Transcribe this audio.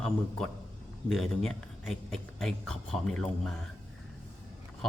เอามือกดเดือยตรงเนี้ยไอ้ขอบขอบเนี่ยลงมา